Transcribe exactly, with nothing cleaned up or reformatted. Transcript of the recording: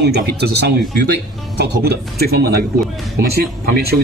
鱼转皮，这是三文鱼鱼背靠头部的最丰满的一个部位。我们先旁边修。